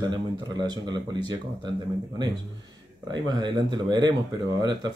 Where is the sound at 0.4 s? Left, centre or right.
Centre.